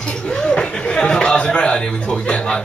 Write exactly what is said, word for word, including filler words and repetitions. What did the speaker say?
We thought that was a great idea. We thought we'd get like.